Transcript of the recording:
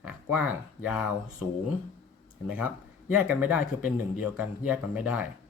กว้าง ยาว สูง เห็นไหมครับ แยกกันไม่ได้คือเป็นหนึ่งเดียวกัน แยกกันไม่ได้